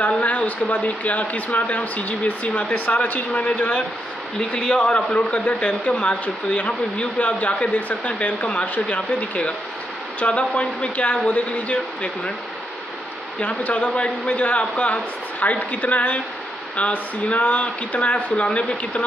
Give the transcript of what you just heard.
डालना है। उसके बाद ये क्या किस में आते हैं, हम CGBSE में आते हैं। सारा चीज़ मैंने जो है लिख लिया और अपलोड कर दिया 10th के मार्कशीट। तो यहाँ पे व्यू पे आप जाके देख सकते हैं 10th का मार्कशीट यहाँ पे दिखेगा। 14 पॉइंट में क्या है वो देख लीजिए, एक मिनट। यहाँ पे 14 पॉइंट में जो है आपका हाइट कितना है, सीना कितना है, फुलाने पे कितना।